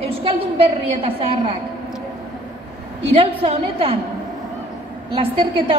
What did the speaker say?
Euskaldun berri eta zaharrak. Iraultza honetan, lasterketa.